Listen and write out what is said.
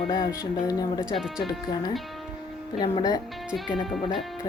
കൂടെ ആവശ്യമുണ്ട്. അത് ഞാൻ ഇവിടെ ചതച്ചെടുക്കുകയാണ്. അപ്പോൾ നമ്മുടെ ചിക്കനൊക്കെ ഇവിടെ.